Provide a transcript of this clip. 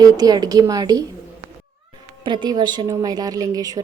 ರೀತಿ ಅಡ್ಗೆ ಮಾಡಿ ಪ್ರತಿ ವರ್ಷವೂ ಮೈಲಾರಲಿಂಗೇಶ್ವರ.